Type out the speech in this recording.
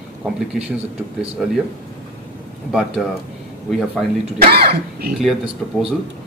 Complications that took place earlier, but we have finally today cleared this proposal.